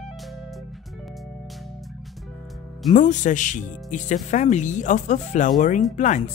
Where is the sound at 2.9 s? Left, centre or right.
Left.